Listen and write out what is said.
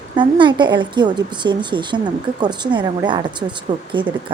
നന്നായിട്ട് ഇളക്കി യോജിപ്പിച്ചതിന് ശേഷം നമുക്ക് കുറച്ച് നേരം കൂടെ അടച്ചു വെച്ച് കുക്ക് ചെയ്തെടുക്കാം.